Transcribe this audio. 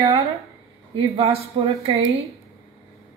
E vais por aqui.